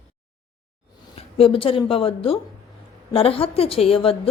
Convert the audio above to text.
వ్యభిచరింపవద్దు, నరహత్య చేయవద్దు.